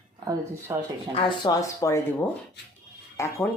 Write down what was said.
আর sauce এখানে। আর sauce পরে দেব। এখন।